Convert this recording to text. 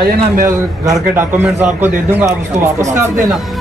आइए ना, मैं घर के डॉक्यूमेंट्स आपको दे दूंगा, आप उसको वापस कर देना।